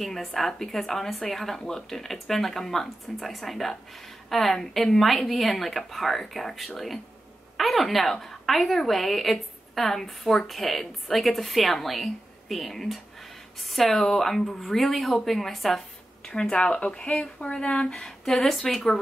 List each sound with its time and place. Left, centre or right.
0.0 s a woman's voice: centre
16.3 s speech: left
17.9 s speech: centre